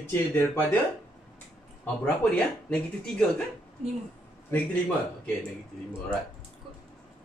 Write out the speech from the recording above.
Kecil daripada berapa dia? Negatif 3 ke? 5. Negatif 5. Okey, negatif 5. Alright.